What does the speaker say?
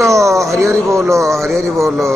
ହରି ହରି ବୋଲ, ହରି ହରି ବୋଲ।